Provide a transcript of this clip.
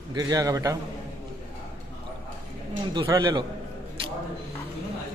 गिर जाएगा बेटा, दूसरा ले लो।